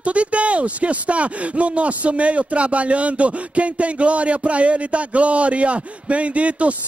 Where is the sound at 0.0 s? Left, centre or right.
Right.